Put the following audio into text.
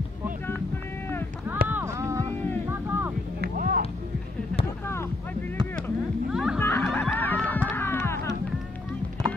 I believe you.